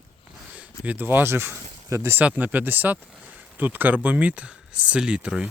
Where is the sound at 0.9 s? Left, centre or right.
Right.